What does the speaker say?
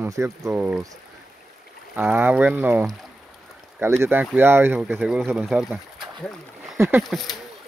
Ciertos. Ah, bueno. Caliche, tengan cuidado, dice, porque seguro se lo ensartan.